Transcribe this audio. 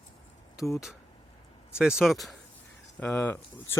Тут цей сорт.